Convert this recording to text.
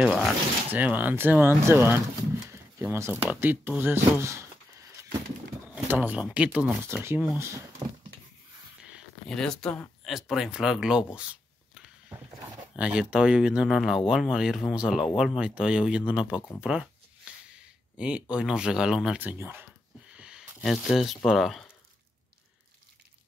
Van, se van, se van, se van. ¿Qué más zapatitos esos? Están los banquitos, nos los trajimos. Mira, esta es para inflar globos. Ayer estaba yo viendo una en la Walmart. Ayer fuimos a la Walmart y estaba yo viendo una para comprar. Y hoy nos regaló una el señor. Este es para